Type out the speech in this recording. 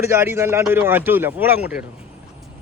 ചാടി എന്നല്ലാണ്ട് ഒരു മാറ്റവും ഇല്ല. പോടാ അങ്ങോട്ട് കേട്ടോ.